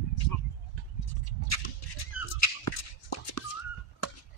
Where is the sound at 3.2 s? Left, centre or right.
Left.